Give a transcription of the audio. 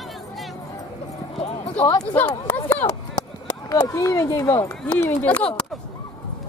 Let's go. Let's go. Let's go. Look, he even gave up. He even gave up.